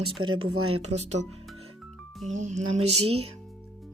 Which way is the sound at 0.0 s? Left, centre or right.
Right.